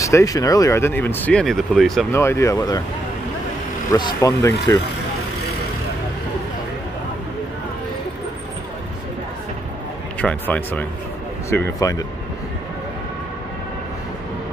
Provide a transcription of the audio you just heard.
Station earlier, I didn't even see any of the police. I have no idea what they're responding to. Try and find something. See if we can find it.